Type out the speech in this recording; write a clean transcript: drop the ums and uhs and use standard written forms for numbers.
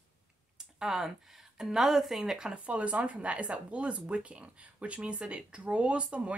Another thing that kind of follows on from that is that wool is wicking, which means that it draws the